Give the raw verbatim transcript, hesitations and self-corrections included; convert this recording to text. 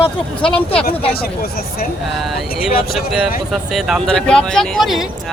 মাত্র পুষালাম তো, এখনো দাম বেশি পৌঁছাচ্ছেন। আহ, এইমাত্র পৌঁছাচ্ছে, দাম দর এখন হয়নি। ব্যবসা করি।